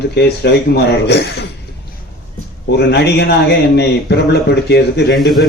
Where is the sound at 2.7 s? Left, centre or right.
Left.